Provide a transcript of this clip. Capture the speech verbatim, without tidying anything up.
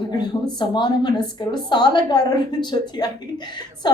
ಸಮಾನ ಮನಸ್ಕರು, ಸಾಲಗಾರರ ಜೊತೆಯಾಗಿ.